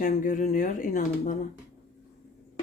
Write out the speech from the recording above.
Görünüyor, inanın bana.